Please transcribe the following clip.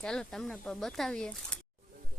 ચાલો તમને પણ બતાવીએ.